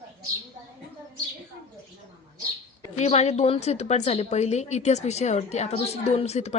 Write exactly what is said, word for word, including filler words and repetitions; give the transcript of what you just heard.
हे माझे दोन सेतुपाठ झाले पहिले इतिहास विषयावरती. आता दुसरे दोन सेतुपाठ.